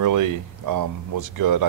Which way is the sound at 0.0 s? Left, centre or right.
Right.